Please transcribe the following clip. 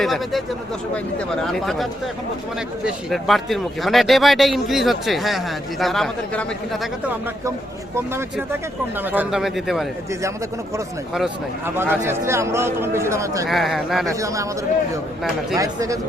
দেন। দেয় যেন দর্শক ভাই নিতে পারে। আর বাজার নিতে পারে। তো এখন বর্তমানে একটু বেশি, রেট বাড়তির মুখে, মানে day by day increase হচ্ছে। হ্যাঁ, জি। আর দামটা। আমাদের গ্রামে কিনা থাকে তো আমরা কম কম দামে কিনা থাকে, কম দামে কম দামে দিতে পারে। জি, আমাদের কোনো খরচ নাই। খরচ নাই। আর বাজারে আসলে আমরাও তখন বেশি দামে চাই। হ্যাঁ, না। বেশি দামে আমাদের বিক্রি হবে। না, ঠিক আছে। প্যাকেজ।